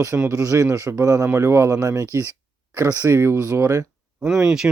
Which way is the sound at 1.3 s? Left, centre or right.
Right.